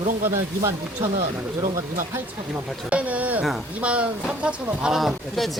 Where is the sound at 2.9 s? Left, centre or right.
Right.